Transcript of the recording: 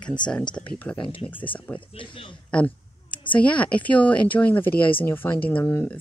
concerned that people are going to mix this up with. So yeah, if you're enjoying the videos and you're finding them